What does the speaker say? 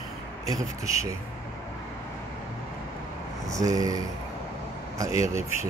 ערב קשה. זה הערב של